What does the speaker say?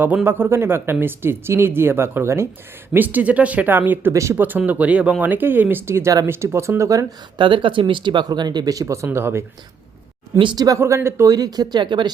লবণ বাখরখানি এবং একটা মিষ্টি চিনি দিয়ে বাখরখানি। মিষ্টি যেটা সেটা আমি একটু বেশি পছন্দ করি এবং অনেকেই এই মিষ্টি যারা মিষ্টি পছন্দ করেন তাদের কাছে মিষ্টি বাখরখানিটি বেশি পছন্দ হবে। মিষ্টি বাখরখানিটা তৈরির ক্ষেত্রে একেবারে